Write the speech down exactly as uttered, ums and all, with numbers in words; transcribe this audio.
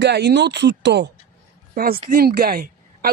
Guy, e no too tall, na slim guy.